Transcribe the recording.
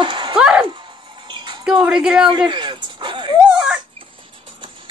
Got him! Go over there, get over there. What?